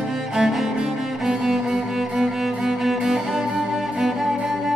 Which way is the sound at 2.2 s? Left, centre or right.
Centre.